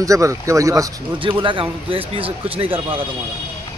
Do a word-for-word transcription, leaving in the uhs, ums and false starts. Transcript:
पर क्या भाई बस वो जी बोला कि हम तो एस पी से कुछ नहीं कर पाएगा तुम्हारा।